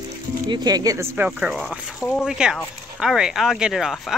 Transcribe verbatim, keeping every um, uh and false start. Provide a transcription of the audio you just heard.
You can't get this Velcro off. Holy cow. All right, I'll get it off.